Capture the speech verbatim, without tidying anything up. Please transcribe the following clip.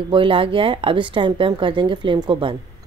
Boil आ गया है। अब इस टाइम पे हम कर देंगे फ्लेम को बंद।